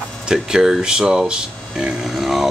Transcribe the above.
Take care of yourselves, and I'll